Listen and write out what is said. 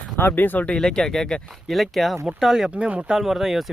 அப்படின்னு சொல்லிட்டு இலக்கியா கேட்க, இலக்கியா முட்டாள் எப்பவுமே முட்டாள் மாதிரி தான் யோசி.